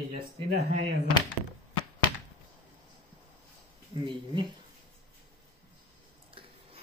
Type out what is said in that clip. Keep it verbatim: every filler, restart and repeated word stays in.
Így ezt ide helyezem. Így.